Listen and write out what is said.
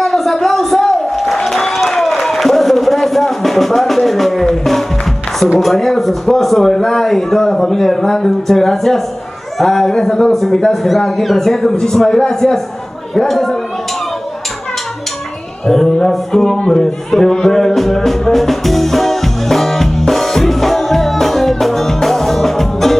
Los aplausos. Una sorpresa por parte de su compañero, su esposo, ¿verdad? Y toda la familia Hernández, muchas gracias. Gracias a todos los invitados que están aquí presentes, muchísimas gracias. Gracias a En las cumbres de un verde mezquite, tristemente cantaba.